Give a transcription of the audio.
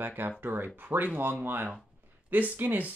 Back after a pretty long while. This skin is